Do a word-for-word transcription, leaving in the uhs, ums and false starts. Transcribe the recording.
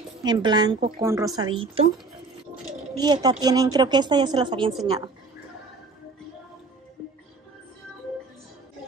En blanco con rosadito. Y acá tienen, creo que esta ya se las había enseñado.